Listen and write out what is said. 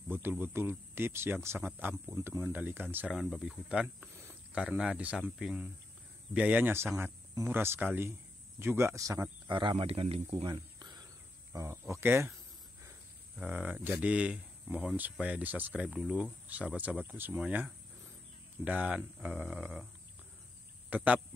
Betul-betul tips yang sangat ampuh untuk mengendalikan serangan babi hutan, karena di samping biayanya sangat murah sekali, juga sangat ramah dengan lingkungan. Oke, jadi mohon supaya di subscribe dulu sahabat-sahabatku semuanya, dan tetap.